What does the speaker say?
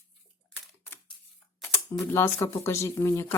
Будь ласка, покажіть мені.